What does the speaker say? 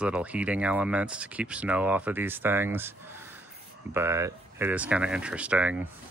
Little heating elements to keep snow off of these things, but it is kind of interesting.